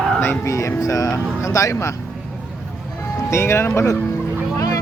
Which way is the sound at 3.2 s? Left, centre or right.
Left.